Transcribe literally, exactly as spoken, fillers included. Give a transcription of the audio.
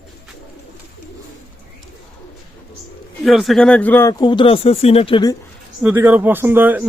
Viewers, এখানে একজোড়া কবুতর আছে চীনা টেডি, যদি কারো পছন্দ হয়।